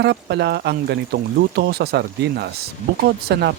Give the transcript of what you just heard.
Sarap pala ang ganitong luto sa sardinas. Bukod sa